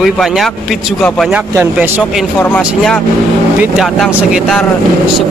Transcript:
Banyak, Beat juga banyak, dan besok informasinya Beat datang sekitar.